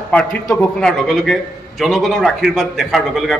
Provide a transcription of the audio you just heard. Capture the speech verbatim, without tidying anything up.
প্ৰাৰ্থিত্ব ঘোষণাৰ লগে লগে জনগণৰ আশীৰ্বাদ দেখাৰ লগে লগে।